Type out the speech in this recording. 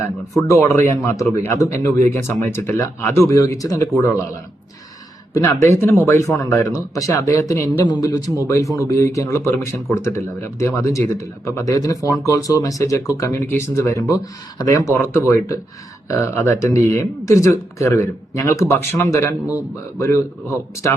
Phone food order ചെയ്യാൻ മാത്രം ഉപയോഗിക്കും. അതും എന്നെ ഉപയോഗിക്കാൻ സമ്മതിച്ചിട്ടില്ല. അത് ഉപയോഗിച്ചത് എന്റെ കൂടെ ഉള്ള ആളാണ്. പിന്നെ അദ്ദേഹത്തിന് മൊബൈൽ ഫോൺ ഉണ്ടായിരുന്നു. പക്ഷെ അദ്ദേഹത്തിന് എന്റെ മുമ്പിൽ വെച്ച് മൊബൈൽ ഫോൺ ഉപയോഗിക്കാനുള്ള പെർമിഷൻ കൊടുത്തിട്ടില്ല അവർ. അദ്ദേഹം അതും ചെയ്തിട്ടില്ല. അപ്പം അദ്ദേഹത്തിന് ഫോൺ കോൾസോ മെസ്സേജൊക്കെ കമ്മ്യൂണിക്കേഷൻസ് വരുമ്പോൾ അദ്ദേഹം പുറത്ത് പോയിട്ട് അത് അറ്റൻഡ് ചെയ്യുകയും തിരിച്ച് കയറി വരും. ഞങ്ങൾക്ക് ഭക്ഷണം തരാൻ ഒരു സ്റ്റാഫ്.